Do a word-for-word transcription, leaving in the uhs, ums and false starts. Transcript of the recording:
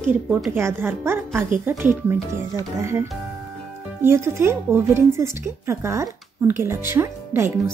की रिपोर्ट के आधार पर आगे का ट्रीटमेंट किया जाता है। ये तो थे ओवेरियन सिस्ट के प्रकार, उनके लक्षण, डायग्नोसिस।